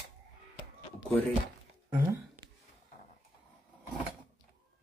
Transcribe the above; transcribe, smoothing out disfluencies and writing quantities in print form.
Uko ready? Mhm.